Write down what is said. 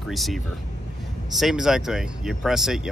Receiver. Same exact way. You press it, you